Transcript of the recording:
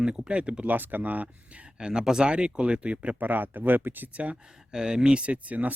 Не купляйте, будь ласка, на базарі, коли той препарат випечеться місяць на.